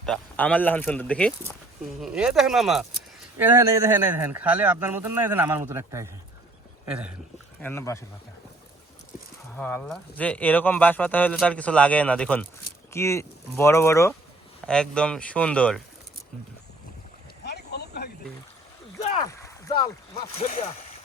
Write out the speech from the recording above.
আমার লাহান সুন্দর দেখি। এ দেখেন মামা, এ দেখেন, এ দেখেন, এ দেখেন, খালি আপনার মতন না, এ দেখেন আমার মতন একটা। এ দেখেন, এর নাম বাঁশের পাতা। হ্যাঁ আল্লাহ, যে এরকম বাঁশ পাতা হলে তার কিছু লাগে না। দেখুন কি বড় বড়, একদম সুন্দর। জাল মাছ ধরিয়া।